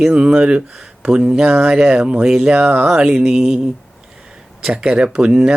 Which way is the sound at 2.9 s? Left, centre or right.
Centre.